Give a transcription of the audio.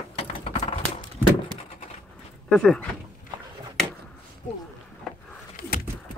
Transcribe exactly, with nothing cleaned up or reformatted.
됐어요.